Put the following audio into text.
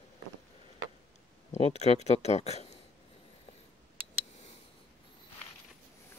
Вот как-то так.